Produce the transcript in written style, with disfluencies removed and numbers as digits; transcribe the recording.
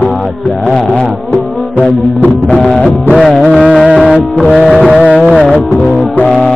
శంఖచక్ర.